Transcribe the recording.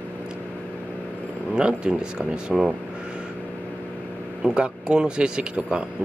なんて言うんですかね、その学校の成績とか。